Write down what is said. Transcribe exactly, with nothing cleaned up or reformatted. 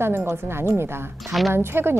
다는 것은 아닙니다. 다만 최근